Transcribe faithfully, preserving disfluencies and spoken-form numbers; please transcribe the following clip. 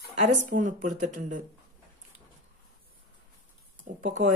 അര സ്പൂൺ ഉപ്പെടുത്തിട്ടുണ്ട്. ഉപ്പൊക്കെ.